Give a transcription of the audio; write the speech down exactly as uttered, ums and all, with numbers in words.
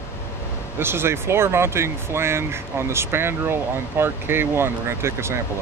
This is a floor mounting flange on the spandrel on part K one. We're going to take a sample.